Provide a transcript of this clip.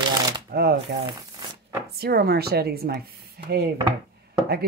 Oh, God. Ciro Marchetti's my favorite. I could